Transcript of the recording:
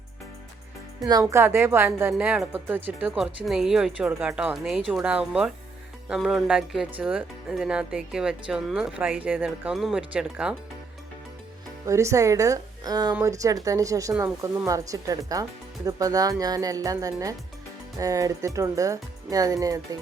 ഇനി നമുക്ക് അതേ പാൻ തന്നെ അടുപ്പത്ത് വെച്ചിട്ട് കുറച്ച് നെയ്യ് ഒഴിച്ചു കൊടുക്കാം കേട്ടോ. നെയ്യ് ചൂടാകുമ്പോൾ നമ്മൾ ഉണ്ടാക്കി വെച്ചത് ഇതിനകത്തേക്ക് വെച്ചൊന്ന് ഫ്രൈ ചെയ്തെടുക്കാം, ഒന്ന് മുരിച്ചെടുക്കാം. ഒരു സൈഡ് മുരിച്ചെടുത്തതിന് ശേഷം നമുക്കൊന്ന് മറിച്ചിട്ടെടുക്കാം. ഇതിപ്പോൾ ദാ ഞാനെല്ലാം തന്നെ എടുത്തിട്ടുണ്ട്. ഞാൻ അതിനകത്തേക്ക്.